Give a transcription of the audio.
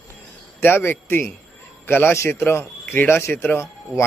त्या व्यक्ती कलाक्षेत्र, क्रीडाक्षेत्र,